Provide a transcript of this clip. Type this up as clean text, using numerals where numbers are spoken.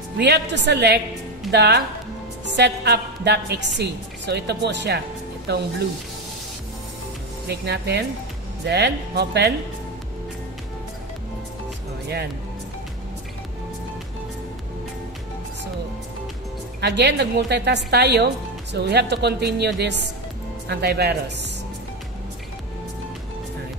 We have to select the setup.exe. So ito po siya, itong blue. Click natin, then open. So ayan. So again, nag-multitask tayo. So we have to continue this antivirus.